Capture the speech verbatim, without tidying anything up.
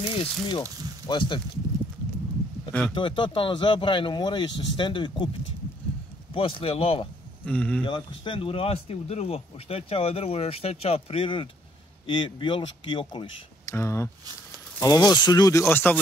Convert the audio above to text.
Nije smio ostaviti. Znači, to je totalno zabranjeno, moraju se stendovi kupiti poslije lova. Mhm. Jer ako stend uraste u drvo, oštećava drvo i oštećava prirodu i biološki okoliš. Aha. Ali ovo su ljudi ostavili.